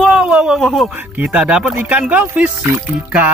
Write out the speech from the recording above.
Wow. Kita dapat ikan goldfish. Si ikan.